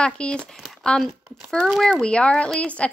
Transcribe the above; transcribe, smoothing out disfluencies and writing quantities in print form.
Takis. For where we are, at least, I